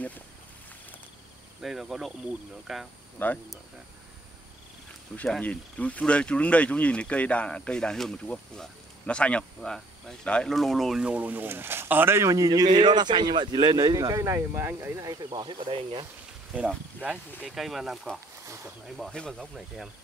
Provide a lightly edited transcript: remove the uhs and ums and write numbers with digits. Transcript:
Đây là có độ mùn nó cao. Đấy. Chú xem nhìn, chú đây, chú đứng đây chú nhìn thấy cây đàn hương của chú không? Nó xanh không? Đấy, nó lô lô nhô lô nhô. Ở đây mà nhìn như thế nó xanh như vậy thì lên đấy là cái cây này mà anh ấy là anh phải bỏ hết vào đây anh nhé. Thế nào? Đấy, những cái cây mà làm cỏ, anh bỏ hết vào gốc này cho em.